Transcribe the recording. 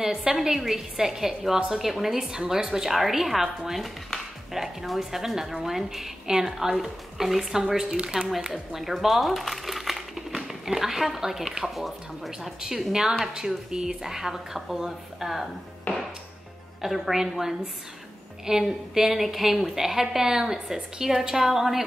The 7-day reset kit, you also get one of these tumblers, which I already have one, but I can always have another one. And these tumblers do come with a BlenderBall. And I have like a couple of tumblers. I have two, now I have two of these. I have a couple of other brand ones. And then it came with a headband that says Keto Chow on it.